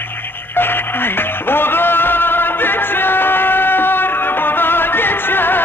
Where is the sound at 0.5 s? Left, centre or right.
Left.